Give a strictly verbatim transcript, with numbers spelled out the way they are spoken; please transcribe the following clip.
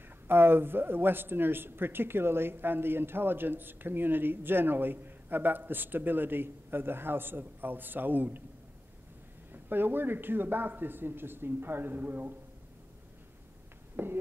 Of Westerners particularly and the intelligence community generally about the stability of the House of Al Saud. But a word or two about this interesting part of the world. The